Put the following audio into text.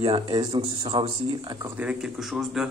Il y a un S, donc ce sera aussi accordé avec quelque chose de